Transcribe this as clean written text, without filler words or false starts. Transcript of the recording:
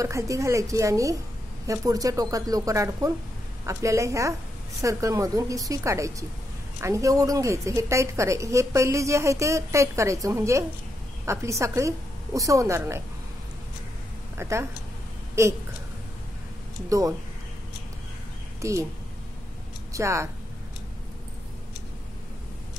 खालती घालायची आणि ह्या पुढच्या टोकात लोकर अडकून आपल्याला ह्या सर्कलमधून ही सुई काढायची आणि हे ओढून घ्यायचं. हे टाईट करायचं, हे पहिले जे आहे ते टाईट करायचं म्हणजे आपली साखळी उसवणार नाही. आता 1 2 3 4.